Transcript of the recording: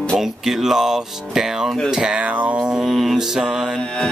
Won't get lost downtown, son.